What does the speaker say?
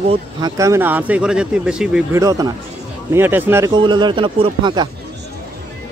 ବହୁତ ଫାଙ୍କା ମେନା, ହାନସେ କରେ ଯେତି ବେଶୀ ଭିଡ଼ तना। ନିୟା ଷ୍ଟେସନାରୀ को बोले तना पूरा फांका।